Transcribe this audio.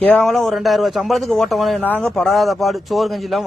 கேவலம் ஒரு 2000 ரூபாய் சம்பளத்துக்கு ஓட்ட நாங்க படாத பாடு, சோறு கஞ்சி இல்லாம.